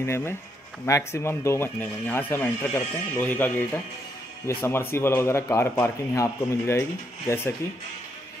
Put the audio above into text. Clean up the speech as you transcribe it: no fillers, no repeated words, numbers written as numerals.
महीने में, मैक्सिमम 2 महीने में। यहाँ से हम एंटर करते हैं, लोहे का गेट है, ये समरसीबल वगैरह कार पार्किंग यहाँ आपको मिल जाएगी। जैसा कि।